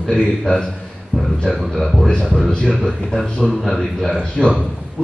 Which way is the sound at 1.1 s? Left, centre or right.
Left.